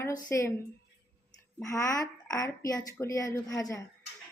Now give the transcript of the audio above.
আমারও সেম, ভাত আর পেঁয়াজকলি আলু ভাজা।